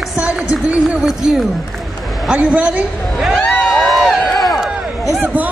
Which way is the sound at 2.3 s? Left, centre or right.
Centre.